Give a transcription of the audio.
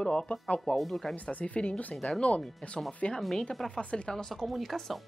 Europa, ao qual o Durkheim está se referindo sem dar nome. É só uma ferramenta para facilitar nossa comunicação.